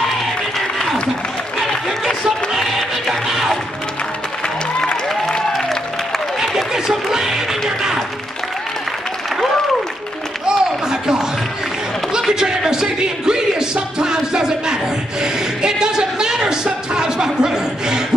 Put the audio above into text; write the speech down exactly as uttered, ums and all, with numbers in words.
Lamb in your mouth. And if you get some lamb in your mouth, if you get some lamb in your mouth, woo, oh my God. Look at your neighbor and say, the ingredients sometimes doesn't matter. It doesn't matter sometimes, my brother.